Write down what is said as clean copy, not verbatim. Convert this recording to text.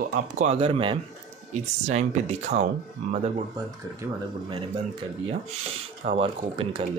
तो आपको अगर मैं इस टाइम पे दिखाऊं, मदरबोर्ड बंद करके, मदरबोर्ड मैंने बंद कर दिया, पावर को ओपन कर।